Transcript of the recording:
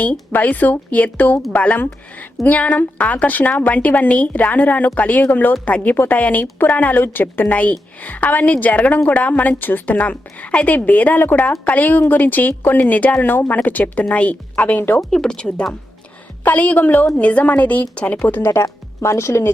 వయసు, ఎత్తు, బలం, జ్ఞానం, ఆకర్షణ వంటివన్నీ రాను రాను కలియుగంలో తగ్గిపోతాయని పురాణాలు చెప్తున్నాయి. అవన్నీ జరగడం కూడా మనం చూస్తున్నాం. అయితే వేదాలు కూడా కలియుగం గురించి కొన్ని నిజాలను మనకు చెప్తున్నాయి. అవేంటో ఇప్పుడు చూద్దాం. కలియుగంలో నిజం అనేది చనిపోతుందట. మనుషులు.